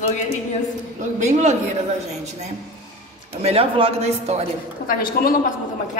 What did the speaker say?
Blogueirinhas. Bem blogueiras a gente, né? É o melhor vlog da história. Então tá, gente, como eu não passo muita maquiagem,